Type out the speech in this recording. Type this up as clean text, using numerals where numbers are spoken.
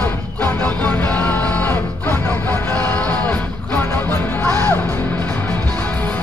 Quando, quando, quando, quando, quando, quando.